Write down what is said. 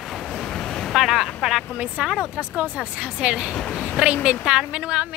Para comenzar otras cosas, reinventarme nuevamente.